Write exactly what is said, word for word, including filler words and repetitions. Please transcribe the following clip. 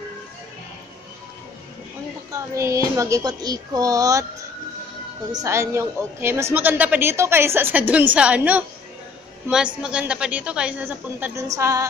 Punta kami, mag-ikot-ikot kung saan yung okay. Mas maganda pa dito kaysa sa dun sa ano. Mas maganda pa dito kaysa sa punta dun sa.